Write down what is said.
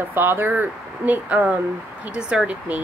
The father, he deserted me.